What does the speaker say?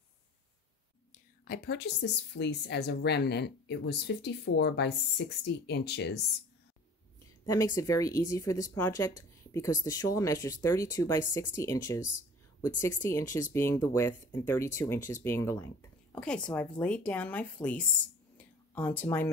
I purchased this fleece as a remnant. It was 54 by 60 inches. That makes it very easy for this project because the shawl measures 32 by 60 inches, with 60 inches being the width and 32 inches being the length. Okay, so I've laid down my fleece onto my